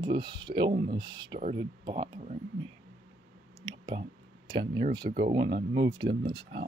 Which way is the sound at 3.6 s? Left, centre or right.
Centre.